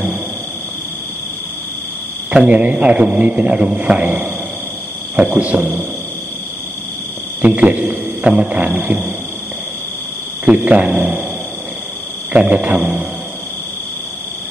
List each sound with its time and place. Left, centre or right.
2.3 s a man's voice: right
7.4 s a man's voice: right
10.4 s a man's voice: right
12.3 s a man's voice: right